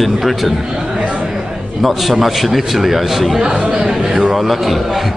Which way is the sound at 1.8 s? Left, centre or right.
Centre.